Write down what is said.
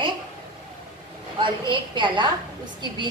और एक प्याला उसके बीच।